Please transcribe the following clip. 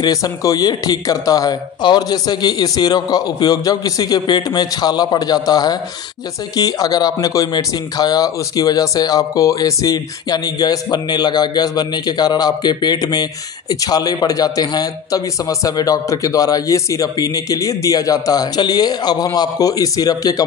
को ये ठीक करता है। और जैसे कि इस सिरप का उपयोग जब किसी के पेट में छाला पड़ जाता है, जैसे कि अगर आपने कोई मेडिसिन खाया उसकी वजह से आपको एसिड यानी गैस बनने लगा, गैस बनने के कारण आपके पेट में छाले पड़ जाते हैं, तब इस समस्या में डॉक्टर के द्वारा ये सिरप पीने के लिए दिया जाता है। चलिए अब हम आपको इस सिरप के